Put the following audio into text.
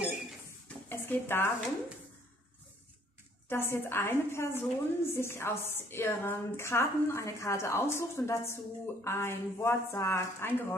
Es geht darum, dass jetzt eine Person sich aus ihren Karten eine Karte aussucht und dazu ein Wort sagt, ein Geräusch.